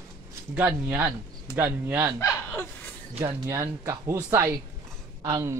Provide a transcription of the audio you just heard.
Ganyan, ganyan, ganyan kahusay ang